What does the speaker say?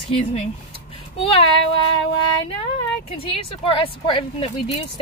Excuse me. Why not? Continue to support us, support everything that we do.